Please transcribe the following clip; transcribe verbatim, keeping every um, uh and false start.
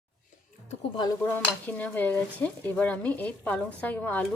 তো খুব ভালো করে আমার মাখিয়ে নেওয়া হয়ে গেছে। এবার আমি এই পালং শাক এবং আলু।